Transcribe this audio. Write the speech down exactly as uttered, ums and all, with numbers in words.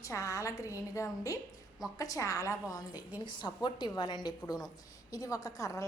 చాలా గ్రీన్గా ఉండి మొక్క చాలా బాగుంది. దీనికి సపోర్ట్ ఇవ్వాలండి ఎప్పుడూను. ఇది ఒక కర్ర.